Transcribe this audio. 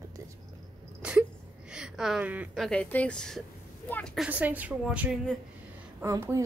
Okay, thanks for watching. Please.